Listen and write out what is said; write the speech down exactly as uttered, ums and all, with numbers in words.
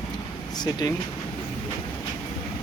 Sitting.